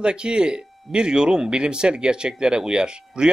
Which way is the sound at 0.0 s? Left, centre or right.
Right.